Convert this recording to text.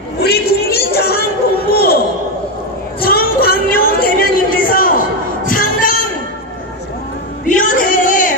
우리 국민저항본부 정광용 대표님께서 창당위원회에